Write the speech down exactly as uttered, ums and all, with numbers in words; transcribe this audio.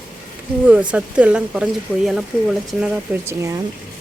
பூ சத்து எல்லாம் குறைஞ்சி போய் எல்லாம் பூவெல்லாம் சின்னதாக போயிடுச்சுங்க.